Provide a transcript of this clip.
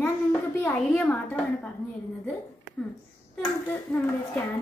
ഞാൻ നിങ്ങൾക്കിപ്പോൾ ഈ ഐഡിയ മാത്രമാണ് പറഞ്ഞു തരുന്നത്. നമുക്ക് നമ്മുടെ സ്റ്റാൻഡ്.